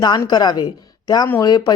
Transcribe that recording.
दान करावे. त्यामुळे.